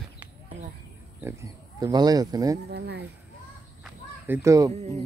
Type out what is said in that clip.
আর কি। তো ভালোই আছে না? এই তো।